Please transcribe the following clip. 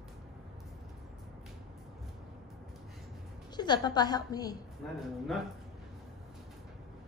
She said, Papa, help me. No, no, no.